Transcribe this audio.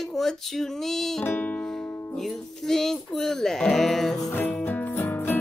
What you need, you think will last.